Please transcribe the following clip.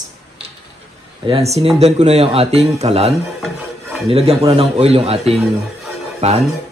Ayan, sinindan ko na yung ating kalan. Nilagyan ko na ng oil yung ating pan.